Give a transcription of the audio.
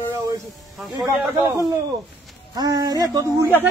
এই গানটা খেলা করলো। হ্যাঁ রে, তোর উড়িয়া।